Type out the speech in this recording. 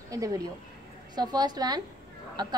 in the video. So first one, a